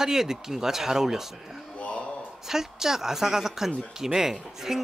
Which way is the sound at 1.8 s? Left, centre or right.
Left.